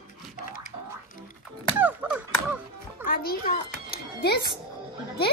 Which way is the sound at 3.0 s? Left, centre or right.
Left.